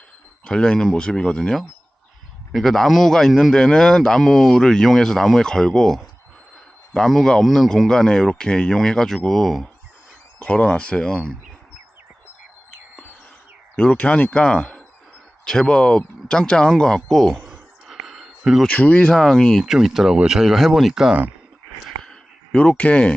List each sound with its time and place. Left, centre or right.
0.4 s a man's voice: centre
10.4 s speech: left
13.7 s a man's voice: left; by 17.4 s centre
17.8 s a sound: centre
18.7 s speech: left
19.1 s a man's voice: centre
19.6 s speech: centre
22.8 s speech: left